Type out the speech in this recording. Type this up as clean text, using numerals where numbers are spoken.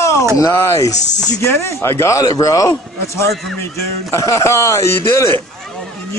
Nice. Did you get it? I got it, bro. That's hard for me, dude. You did it.